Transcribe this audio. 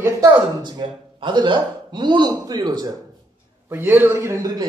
எட்டாவது இருந்துச்சுங்க, அதுல 3 உட்பிரிவுகள் வச்சார். இப்ப 7 வரைக்கும் 2 இருக்குல்ல.